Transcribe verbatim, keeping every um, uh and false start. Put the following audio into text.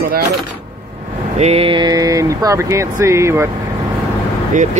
Without it. And you probably can't see, but it